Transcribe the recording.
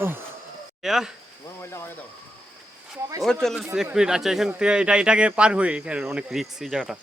ও চলো এক মিনিট। আচ্ছা, এখান থেকে এটাকে পার হয়ে এখানে অনেক রিস্ক এই জায়গাটা।